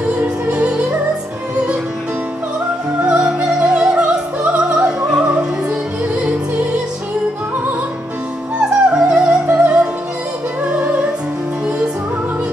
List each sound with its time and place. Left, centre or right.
0.0 s music: centre
3.0 s music: centre
8.5 s music: centre